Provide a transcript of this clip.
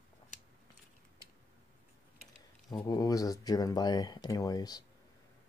Who is this driven by anyways?